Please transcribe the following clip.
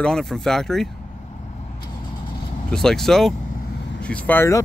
On it from factory, just like so. She's fired up.